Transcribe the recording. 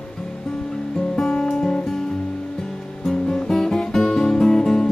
(no speech)